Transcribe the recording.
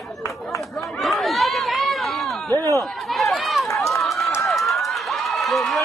Get him.